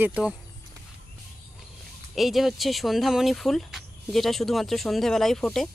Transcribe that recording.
তো এই যে হচ্ছে সন্ধ্যামণি ফুল, যেটা শুধুমাত্র সন্ধেবেলায় ফোটে।